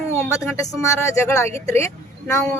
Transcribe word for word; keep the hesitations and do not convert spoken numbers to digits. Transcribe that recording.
ಒಂಬತ್ತು ಗಂಟೆ ಸುಮಾರು ಜಗಳ ಆಗಿತ್ರಿ. ನಾವು.